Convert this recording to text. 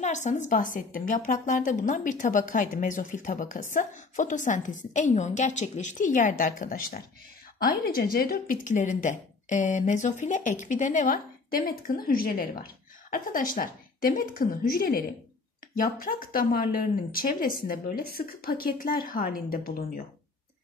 Hatırlarsanız bahsettim. Yapraklarda bulunan bir tabakaydı mezofil tabakası. Fotosentezin en yoğun gerçekleştiği yerde arkadaşlar. Ayrıca C4 bitkilerinde mezofile ek bir de ne var? Demet kını hücreleri var. Arkadaşlar demet kını hücreleri yaprak damarlarının çevresinde böyle sıkı paketler halinde bulunuyor.